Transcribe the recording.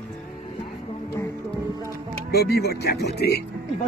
Bobby va capoter.